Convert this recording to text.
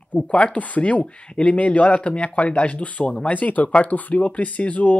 O quarto frio, ele melhora também a qualidade do sono. Mas, Victor, quarto frio eu preciso